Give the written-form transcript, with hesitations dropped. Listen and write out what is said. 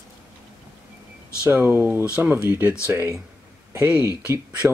So some of you did say, hey, keep showing.